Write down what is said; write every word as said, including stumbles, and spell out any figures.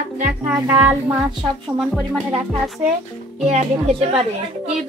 রাখা, ডাল, মাছ সব সমান পরিমাণে রাখা আছে। কে আগে খেতে পারে? কে।